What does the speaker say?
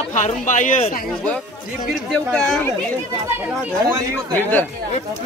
फारून बाहेर. जीप गिरीप देऊ का?